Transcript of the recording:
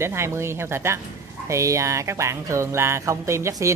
Đến 20 heo thịt á thì các bạn thường là không tiêm vaccine.